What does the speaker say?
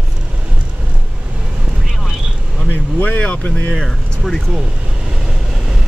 Really? I mean, way up in the air. It's pretty cool.